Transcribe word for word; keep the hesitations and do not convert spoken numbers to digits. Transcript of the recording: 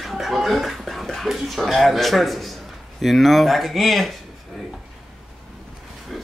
What this? Bitch, you trying to Out of the trenches. You know? Back again.